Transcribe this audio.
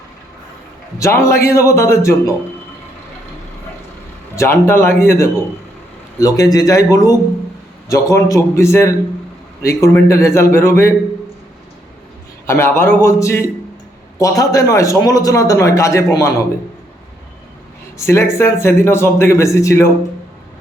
জান লাগিয়ে দেবো তাদের জন্য, জানটা লাগিয়ে দেব। লোকে যে যাই বলুক, যখন 24-এর রিক্রুটমেন্টের রেজাল্ট বেরোবে, আমি আবারও বলছি, কথাতে নয়, সমালোচনাতে নয়, কাজে প্রমাণ হবে। সিলেকশন সেদিনও সব থেকে বেশি ছিল।